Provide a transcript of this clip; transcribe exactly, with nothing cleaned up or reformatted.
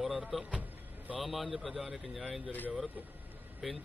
పోరాడతాం. సామాన్య ప్రజానికి న్యాయం జరిగే వరకు. పెంచి.